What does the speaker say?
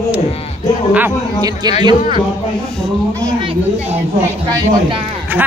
เอา กิน กิน กิน จอดไว้นำถนนหนทางหรือตามซอกตามซอย